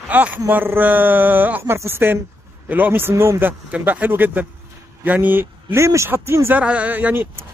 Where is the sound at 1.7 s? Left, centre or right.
Right.